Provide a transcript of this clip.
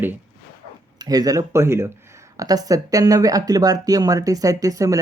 हे झालं पहिलं. आता 97वे अखिल भारतीय मराठी साहित्य संमेलन.